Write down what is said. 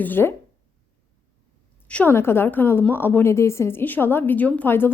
Üzere. Şu ana kadar kanalıma abone değilseniz inşallah videom faydalı.